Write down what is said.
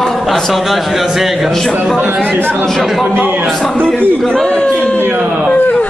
A saudade da Sega. Saudade.